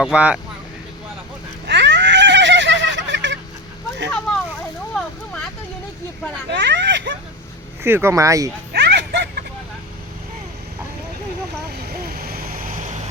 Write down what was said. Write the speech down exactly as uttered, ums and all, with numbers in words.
อกว่า มันเขาบอกให้หนูบอกคือหมาตัวอยู่ในคลิปพะนะ คือก็มาอีก